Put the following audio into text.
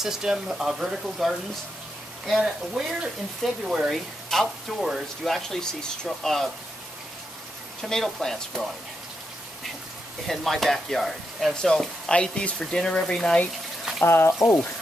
System, vertical gardens. And where in February, outdoors, do you actually see tomato plants growing? In my backyard. And so I eat these for dinner every night. Oh,